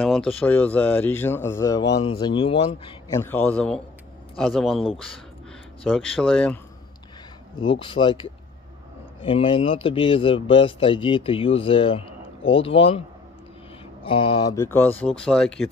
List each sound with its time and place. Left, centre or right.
0.0 s speech: centre
7.5 s speech: centre
14.0 s speech: left; by 15.7 s centre